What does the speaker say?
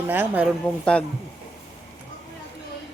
Na, mayroon pong tag.